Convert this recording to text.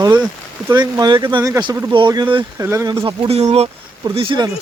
നമ്മൾ ഇത്രയും മഴയൊക്കെ തന്നെ കഷ്ടപ്പെട്ട് ബ്ലോഗ് ചെയ്യണത് എല്ലാവരും കണ്ട് സപ്പോർട്ട് ചെയ്യുന്നുള്ള പ്രതീക്ഷയിലാണ്.